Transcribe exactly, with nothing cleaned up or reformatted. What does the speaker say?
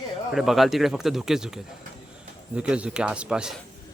इकडे बघाल तिकडे फक्त धुकेच धुके, धुकेच धुके आसपास.